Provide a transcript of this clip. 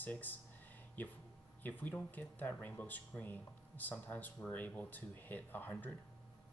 If we don't get that rainbow screen, sometimes we're able to hit 100.